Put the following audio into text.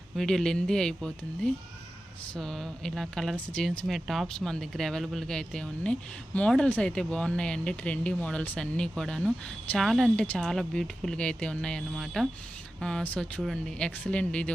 Video lengthy అయిపోతుంది. So ఇలా colours jeans మీద టాప్స్ మన దగ్గర అవైలబుల్గా అయితే ఉన్నాయి. మోడల్స్ అయితే బాగున్నాయండి. ట్రెండీ మోడల్స్ అన్నీ కూడాను చాలా అంటే చాలా బ్యూటిఫుల్గా అయితే ఉన్నాయన్నమాట. సో చూడండి, ఎక్సలెంట్. ఇది.